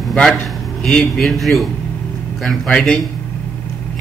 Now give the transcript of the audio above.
But he withdrew, confiding.